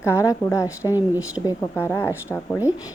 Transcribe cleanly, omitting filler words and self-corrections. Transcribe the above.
ಖಾರ ಕೂಡ ಅಷ್ಟೇ, ನಿಮ್ಗೆ ಎಷ್ಟು ಬೇಕೋ ಖಾರ ಅಷ್ಟು ಹಾಕ್ಕೊಳ್ಳಿ.